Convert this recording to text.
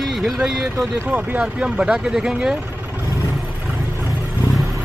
हिल रही है। तो देखो अभी आरपीएम बढ़ा के देखेंगे।